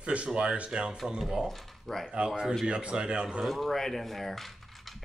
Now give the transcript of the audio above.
Fish the wires down from the wall. Right. Out through the upside down hood. Right in there.